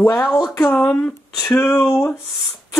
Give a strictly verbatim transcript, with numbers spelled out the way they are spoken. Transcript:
Welcome to